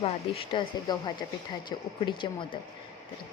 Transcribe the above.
स्वादिष्ट असे गव्हाच्या पिठाचे उकडीचे मोदक. तर.